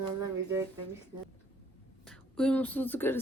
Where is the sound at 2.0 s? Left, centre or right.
Centre.